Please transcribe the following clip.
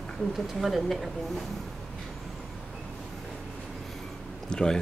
你可以从他的 neck 那边。 Dry.